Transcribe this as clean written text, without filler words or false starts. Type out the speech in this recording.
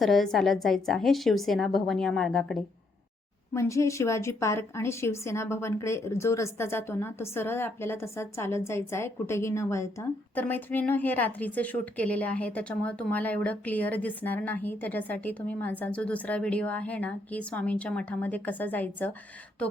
सरळ चालत जायचं आहे शिवसेना भवन या मार्गाकडे. म्हणजे शिवाजी पार्क आणि शिवसेना भवनकडे जो रस्ता जातो ना, तो सरळ आपल्याला तसाच चालत जायचा आहे, कुठेही न वळता. तर मैत्रिणींनो, हे रात्रीचे शूट केलेले आहे, त्याच्यामुळे तुम्हाला एवढं क्लिअर दिसणार नाही. त्याच्यासाठी तुम्ही माझा जो दुसरा व्हिडिओ आहे ना की स्वामींच्या मठामध्ये कसं जायचं, तो.